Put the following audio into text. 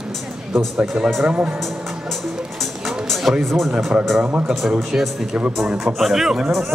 До 100 килограммов. Произвольная программа, которую участники выполнят по порядку номеров.